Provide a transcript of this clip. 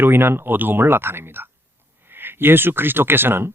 인한 어두움을 나타냅니다. 예수 그리스도께서는